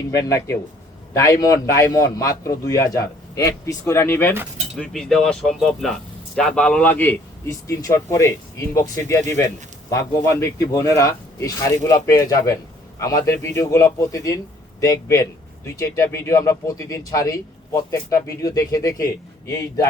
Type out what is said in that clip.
কিনবেন না কেউ। ডায়মন্ড ডায়মন্ড মাত্র 2000। এক পিস করে নেবেন, দুই পিস দেওয়া সম্ভব না। যার ভালো লাগে স্ক্রিনশট করে ইনবক্সে দিয়ে দিবেন। ভাগ্যবান ব্যক্তি বোনেরা এই শাড়িগুলো পেয়ে যাবেন। আমাদের ভিডিওগুলো প্রতিদিন দেখবেন, দুই চারটা ভিডিও আমরা প্রতিদিন ছাড়ি। প্রত্যেকটা ভিডিও দেখে দেখে এই।